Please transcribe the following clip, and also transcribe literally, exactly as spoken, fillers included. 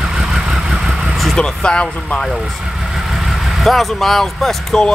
She's done a thousand miles. Thousand miles, best colour.